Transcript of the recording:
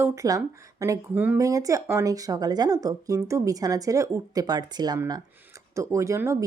উঠলাম, মানে ঘুম ভেঙেছে অনেক সকালে জানো তো, কিন্তু বিছানা ছেড়ে উঠতে পারছিলাম না। তো ওই জন্য।